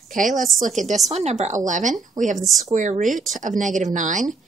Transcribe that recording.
Okay, let's look at this one, number 11. We have the square root of negative 9.